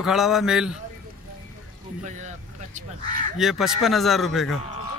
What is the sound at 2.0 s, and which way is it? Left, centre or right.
Speech, right.